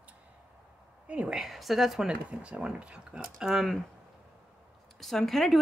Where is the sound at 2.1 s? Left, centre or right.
Right.